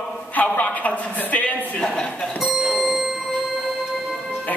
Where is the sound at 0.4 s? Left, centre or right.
Left.